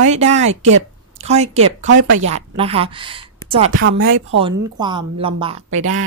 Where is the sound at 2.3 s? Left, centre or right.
Centre.